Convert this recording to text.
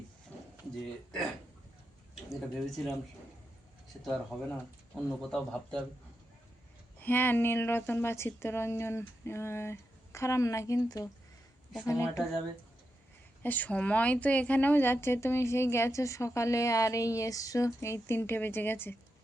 যে যেটা ভেবেছিলাম সে তো আর হবে না, অন্য কোথাও ভাবতে হবে। হ্যাঁ, নীলরতন বা চিত্তরঞ্জন খারাপ না, কিন্তু ওখানে একটু সময়টা যাবে। হ্যাঁ, সময় তো এখানেও যাচ্ছে। তুমি সেই গেছো সকালে আর এই এসছো এই 3টে বেজে গেছে।